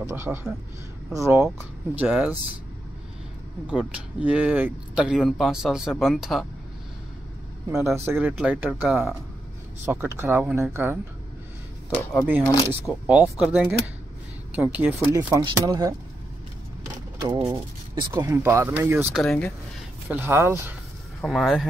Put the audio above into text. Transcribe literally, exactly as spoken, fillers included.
रहा है rock jazz good. ये तकरीबन पाँच साल से बंद था, मेरा सिगरेट लाइटर का सॉकेट ख़राब होने के कारण। तो अभी हम इसको ऑफ कर देंगे क्योंकि ये फुल्ली फंक्शनल है, तो इसको हम बाद में यूज़ करेंगे। फ़िलहाल हम आए हैं।